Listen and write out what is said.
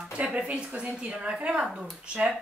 Cioè preferisco sentire una crema dolce.